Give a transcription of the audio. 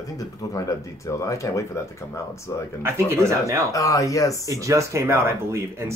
I think the book might have details. I can't wait for that to come out so I can. I think it is out now. Ah, yes. It just came out, I believe. And